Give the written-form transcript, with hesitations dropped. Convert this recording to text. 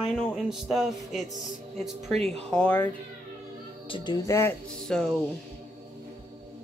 Vinyl and stuff, it's pretty hard to do that. So.